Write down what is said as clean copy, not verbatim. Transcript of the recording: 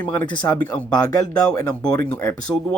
Mga nagsasabing ang bagal daw and ang boring ng episode 1.